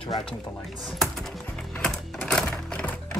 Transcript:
Interacting with the lights.